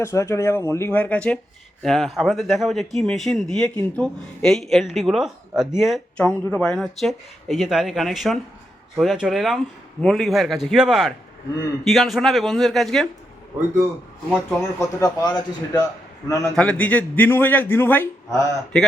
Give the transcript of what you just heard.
সোজা চলে যাবো মল্লিক ভাইয়ের কাছে। আপনাদের দেখাবো যে কী মেশিন দিয়ে কিন্তু এই এলটিগুলো দিয়ে চং দুটো বাজানো হচ্ছে। এই যে তারের কানেকশন, সোজা চলে এলাম মল্লিক ভাইয়ের কাছে। কী ব্যাপার, কী গান শোনাবে বন্ধুদের কাছকে? ওই তো তোমার চঙের কতটা পাওয়ার আছে সেটা শোনানোর। তাহলে ডিজে দিনু হয়ে যাক, দিনু ভাই। হ্যাঁ। ঠিক।